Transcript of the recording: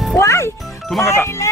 ว้าย 도망갔다.